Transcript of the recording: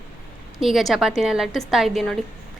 ಈಗ ಚಪಾತಿನ ಲಟ್ಟಿಸ್ತಾ ಇದ್ದೀನಿ ನೋಡಿ.